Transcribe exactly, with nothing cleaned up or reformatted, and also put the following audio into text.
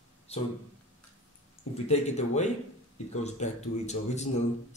So if we take it away, it goes back to its original.